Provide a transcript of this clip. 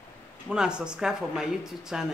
Una subscribe for my YouTube channel.